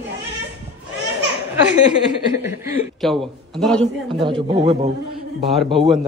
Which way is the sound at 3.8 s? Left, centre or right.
Right.